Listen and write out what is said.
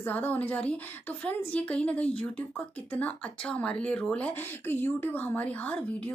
ज़्यादा होने जा रही है। तो फ्रेंड्स, ये कहीं ना कहीं यूट्यूब का कितना अच्छा हमारे लिए रोल है कि यूट्यूब हमारी हर वीडियो।